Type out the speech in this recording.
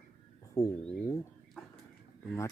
โอ้โห ดูงัด